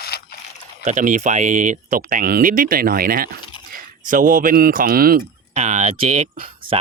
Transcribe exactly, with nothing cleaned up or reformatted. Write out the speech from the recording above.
ก็จะมีไฟตกแต่งนิด ๆ หน่อย ๆ นะฮะ servo เป็นของอ่า เจ เอ็กซ์.